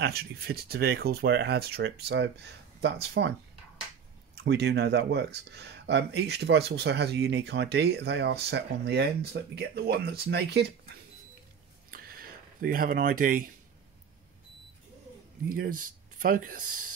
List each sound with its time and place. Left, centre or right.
0.0 s speech: right
4.4 s speech: right
11.9 s a sound: right
15.4 s speech: right